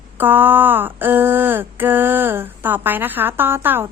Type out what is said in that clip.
กอเออเกอต่อไปนะคะตอเต่า